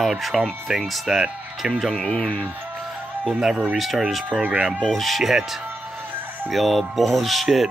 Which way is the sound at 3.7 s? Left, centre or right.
Centre.